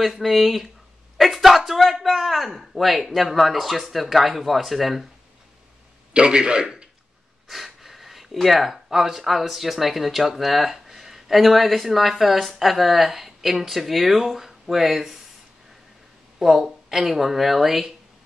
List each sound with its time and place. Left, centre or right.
0.0 s speech: centre
6.1 s a man's voice: right
7.4 s speech: centre
16.3 s speech: centre